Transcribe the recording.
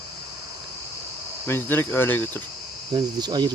Bence direkt öyle götür. Bence de ayır.